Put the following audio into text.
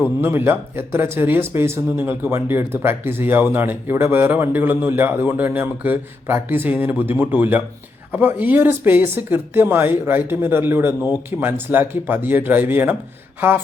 ഒന്നുമില്ല. എത്ര ചെറിയ സ്പേസ് ഒന്നും നിങ്ങൾക്ക് വണ്ടി എടുത്ത് പ്രാക്ടീസ് ചെയ്യാവുന്നതാണ്. ഇവിടെ വേറെ വണ്ടികളൊന്നുമില്ല, അതുകൊണ്ട് തന്നെ നമുക്ക് പ്രാക്ടീസ് ചെയ്യുന്നതിന് ബുദ്ധിമുട്ടുമില്ല. അപ്പോൾ ഈ ഒരു സ്പേസ് കൃത്യമായി റൈറ്റ് മിററിലൂടെ നോക്കി മനസ്സിലാക്കി പതിയെ ഡ്രൈവ് ചെയ്യണം. ഹാഫ്.